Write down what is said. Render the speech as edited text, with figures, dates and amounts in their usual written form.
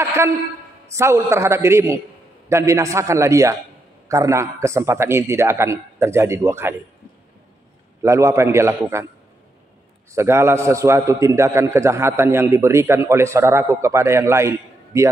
Tindakan Saul terhadap dirimu dan binasakanlah dia, karena kesempatan ini tidak akan terjadi dua kali. Lalu apa yang dia lakukan? Segala sesuatu tindakan kejahatan yang diberikan oleh saudaraku kepada yang lain, biar